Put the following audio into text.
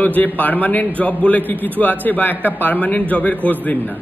যে permanent job বলে কি কিছু আছে, বা একটা পার্মানেন্ট জবের খোঁজ দিন না।